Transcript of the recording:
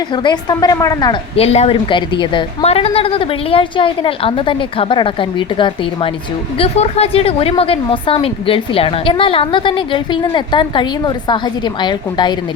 ഹൃദയസ്തംഭനമാണെന്നാണ് എല്ലാവരും കരുതിയത്. മരണം നടന്നത് വെള്ളിയാഴ്ച ആയതിനാൽ അന്ന് തന്നെ ഖബറടക്കാൻ വീട്ടുകാർ തീരുമാനിച്ചു. ഗഫൂർ ഹാജിയുടെ ഒരു മകൻ മൊസാമിൻ ഗൾഫിലാണ്. എന്നാൽ അന്ന് തന്നെ ഗൾഫിൽ നിന്ന് എത്താൻ കഴിയുന്ന ഒരു സാഹചര്യം അയാൾക്കുണ്ടായിരുന്നില്ല.